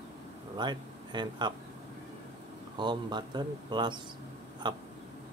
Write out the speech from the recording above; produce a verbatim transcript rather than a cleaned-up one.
Right and up. Home button plus up.